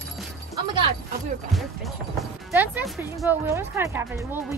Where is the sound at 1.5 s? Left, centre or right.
Centre.